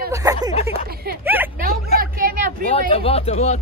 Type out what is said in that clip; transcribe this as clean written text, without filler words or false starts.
Não bloqueei minha prima aí. Volta, volta, volta.